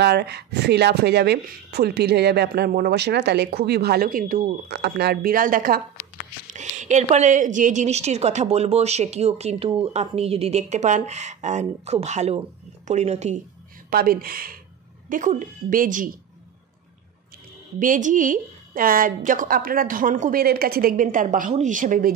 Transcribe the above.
Fill up হয়ে যাবে, fulfil হয়ে যাবে আপনার মনোবাসনা। তাহলে খুবই ভালো কিন্তু আপনার বিড়াল দেখা। এরপরে যে জিনিসটির কথা বলবো সেটিও কিন্তু আপনি যদি দেখতে পান খুব ভালো পরিণতি পাবেন। দেখুন, বেজি যখন আপনারা ধনকুবেরের কাছে দেখবেন তার বাহন হিসাবে বেজি।